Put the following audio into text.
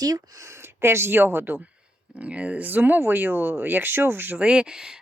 Теж ягоду. З умовою, якщо ж ви